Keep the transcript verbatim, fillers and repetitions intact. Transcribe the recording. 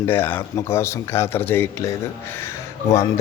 ఆత్మ కోసం ఖాతరు చేయట్లేదు. వంద.